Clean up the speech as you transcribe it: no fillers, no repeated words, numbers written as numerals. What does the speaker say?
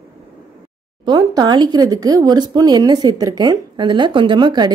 இப்போ தாளிக்கிறதுக்கு ஒரு ஸ்பூன் எண்ணெய் சேர்த்துருக்கேன். அதில் கொஞ்சமாக கடுகு.